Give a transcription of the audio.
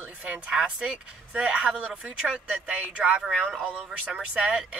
Fantastic. So they have a little food truck that they drive around all over Somerset.